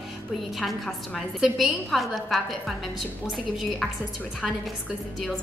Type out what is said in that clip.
But you can customize it. So being part of the FabFitFun membership also gives you access to a ton of exclusive deals.